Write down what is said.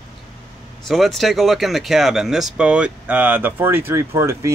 So let's take a look in the cabin. This boat, the 43 Portofino,